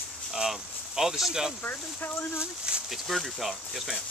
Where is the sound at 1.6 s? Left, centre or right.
Left.